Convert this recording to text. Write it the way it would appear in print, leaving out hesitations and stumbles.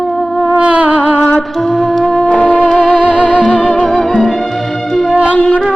เธอ ยัง